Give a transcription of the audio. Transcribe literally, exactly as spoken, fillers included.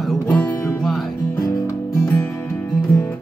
I wonder why.